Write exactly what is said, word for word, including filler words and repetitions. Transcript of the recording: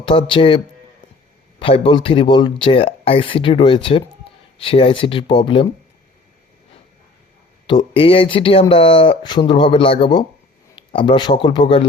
অর্থাৎ যে five volt three volt যে আইসিটি রয়েছে, সেই আইসিটির প্রবলেম। তো এই আইসিটি আমরা সুন্দরভাবে লাগাবো। আমরা সকল প্রকার।